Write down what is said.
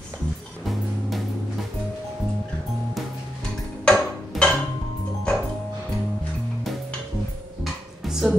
So